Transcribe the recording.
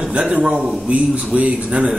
Nothing wrong with weaves, wigs, none of